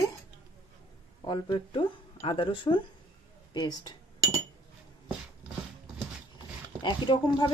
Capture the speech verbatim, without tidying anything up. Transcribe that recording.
অল্প একটু আদা রসুন পেস্ট। একই রকমভাবে।